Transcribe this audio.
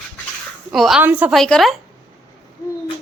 ओ, આમ સફાઈ કરે.